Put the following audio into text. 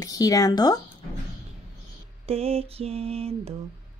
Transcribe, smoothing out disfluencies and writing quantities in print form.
Girando. Tejiendo.